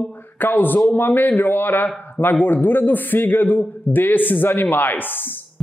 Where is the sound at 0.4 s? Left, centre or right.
Left.